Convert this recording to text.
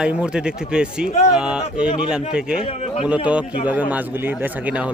এই মুহূর্তে দেখতে পেয়েছি এই নিলাম থেকে মূলত কিভাবে মাছগুলি বেচা কিনা হলো।